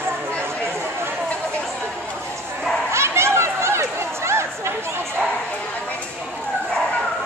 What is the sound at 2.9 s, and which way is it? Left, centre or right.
Chatter, right.